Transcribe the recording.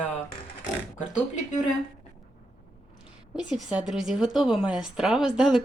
Картоплі пюре. Ось і все, друзі, готова моя страва. Здалеку.